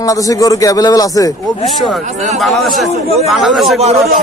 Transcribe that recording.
বাংলাদেশে গরু কি অ্যাভেলেবেল আছে? অবশ্যই, বাংলাদেশে গরু।